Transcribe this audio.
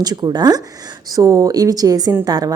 కూడా. సో ఇవి చేసిన తర్వాత.